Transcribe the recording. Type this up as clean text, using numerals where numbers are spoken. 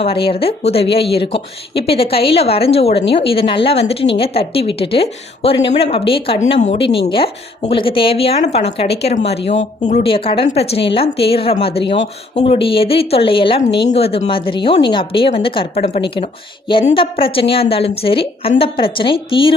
வரைகிறது உதவியாக இருக்கும். இப்போ இதை கையில் வரைஞ்ச உடனேயும் இதை நல்லா வந்துட்டு நீங்கள் தட்டி விட்டுட்டு ஒரு நிமிடம் அப்படியே கண்ணை மூடி நீங்கள் உங்களுக்கு தேவையான பணம் கிடைக்கிற மாதிரியும், உங்களுடைய கடன் பிரச்சனையெல்லாம் தேர்ற மாதிரியும், உங்களுடைய எதிரி தொல்லையெல்லாம் நீங்குவது மாதிரியும் நீங்கள் அப்படியே வந்து கற்பனை பண்ணிக்கணும். எந்த பிரச்சனையாக இருந்தாலும் சரி, அந்த பிரச்சனை தீரும்.